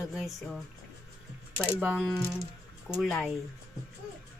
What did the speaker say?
Guys, oh. Iba-ibang kulay.